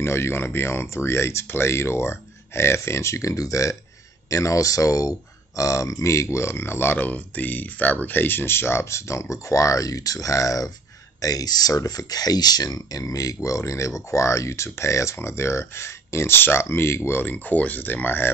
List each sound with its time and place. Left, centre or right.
0.0 s speech: left